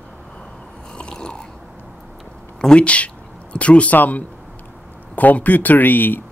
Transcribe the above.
Which, through some computery